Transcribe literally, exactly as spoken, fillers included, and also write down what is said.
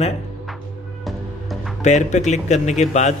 है। पेयर पे क्लिक करने के बाद।